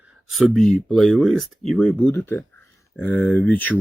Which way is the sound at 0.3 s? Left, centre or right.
Centre.